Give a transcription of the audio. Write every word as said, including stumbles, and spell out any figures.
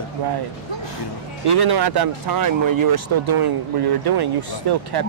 Right. You know? Even though at that time where you were still doing what you were doing, you still kept